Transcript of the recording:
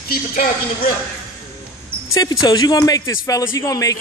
Keep attacking the rim. Tippy toes, you gonna make this, fellas. You gonna make